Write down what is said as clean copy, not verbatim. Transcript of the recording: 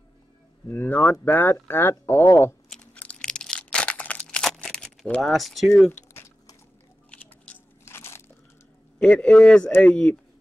Not bad at all. Last two. It is a